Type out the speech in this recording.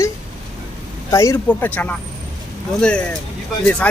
தயிர் போட்ட சனா. இது வந்து இது.